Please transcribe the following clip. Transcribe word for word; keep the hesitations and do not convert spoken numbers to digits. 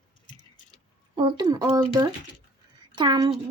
Oldu mu? Oldu. Tamam.